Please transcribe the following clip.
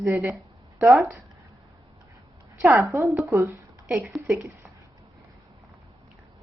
Üzeri 4 çarpı 9 eksi 8.